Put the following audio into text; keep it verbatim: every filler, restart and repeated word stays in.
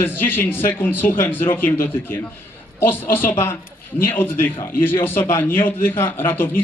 Przez dziesięć sekund słuchem, wzrokiem, dotykiem. Os- osoba nie oddycha. Jeżeli osoba nie oddycha, ratownicy